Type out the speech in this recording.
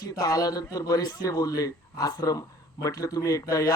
इथं आल्यानंतर बरेचसे बोलले आश्रम, म्हटलं तुम्ही एकदा या.